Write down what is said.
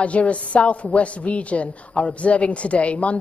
Nigeria's southwest region are observing today, Monday.